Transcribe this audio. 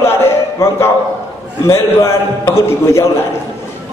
လာတယ်၊ ဘန်ကောက်၊ မဲလ်ဘန်၊ အခုဒီကိုရောက်လာတယ်။